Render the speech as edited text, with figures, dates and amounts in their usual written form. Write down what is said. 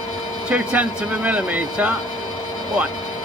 0.2 of a millimetre. What?